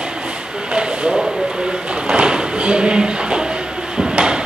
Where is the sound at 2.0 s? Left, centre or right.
Right.